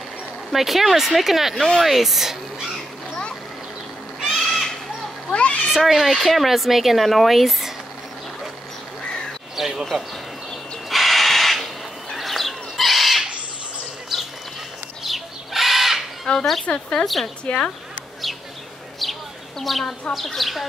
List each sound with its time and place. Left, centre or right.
0.5 s speech: centre
1.5 s speech: centre
4.2 s goat: centre
5.7 s speech: centre
9.6 s bird: centre
10.9 s crow: centre
12.2 s bird: centre
14.1 s a sound: centre
16.3 s a sound: left
16.6 s speech: left
17.0 s a woman's voice: centre
17.5 s speech: left
19.6 s speech: centre